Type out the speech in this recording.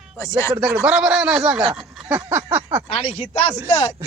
दगड दगड बरोबर आहे ना सांगा? आणि हिथं असलं.